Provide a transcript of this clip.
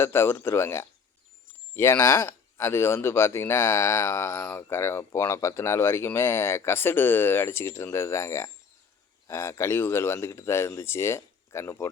தவிர்த்துருவேங்க. ஏன்னா அது வந்து பார்த்திங்கன்னா போன 10 நாள் வரைக்குமே கசடு அடிச்சுக்கிட்டு இருந்தது தாங்க. கழிவுகள் வந்துக்கிட்டு தான் இருந்துச்சு கன்று போட்டு.